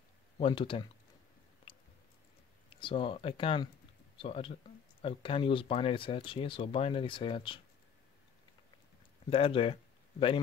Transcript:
1 to 10. So I can use binary search here. So binary search the array, the element.